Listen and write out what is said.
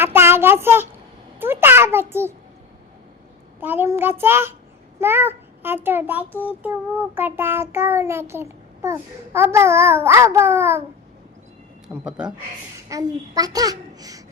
আতা গাছে তুতা পাখি, ডালিম গাছে মাও, এত ডাকি তবু কথা কও না কেন? ও বউ, ও বউ। আম পাতা। আম পাতা।